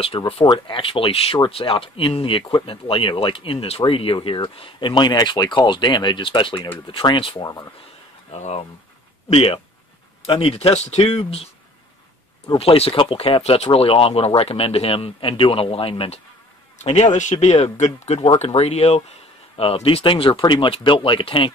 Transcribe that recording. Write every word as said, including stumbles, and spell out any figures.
Before it actually shorts out in the equipment, like, you know, like in this radio here, and might actually cause damage, especially, you know, to the transformer. Um, but yeah, I need to test the tubes, replace a couple caps. That's really all I'm gonna recommend to him, and do an alignment. And yeah, this should be a good, good working radio. Uh, these things are pretty much built like a tank.